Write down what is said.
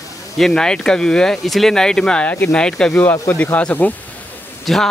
ये नाइट का व्यू है, इसलिए नाइट में आया कि नाइट का व्यू आपको दिखा सकूं। जहाँ।